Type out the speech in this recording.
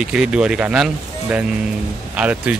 Di kiri, 2 di kanan, dan ada 7.